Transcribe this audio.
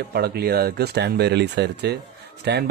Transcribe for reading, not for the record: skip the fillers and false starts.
படம் கிளியராக இருக்குது. Stand by release ஆயிருச்சு. ஸ்டாண்ட்.